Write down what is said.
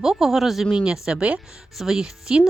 Глибокого розуміння себе, своїх цінностей.